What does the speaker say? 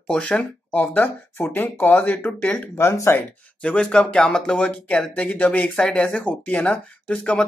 Portion of the footing cause it to tilt one side. देखो इसका क्या मतलब हुआ कि कह देते हैं कि जब एक साइड ऐसे होती है ना तो इसका मतलब।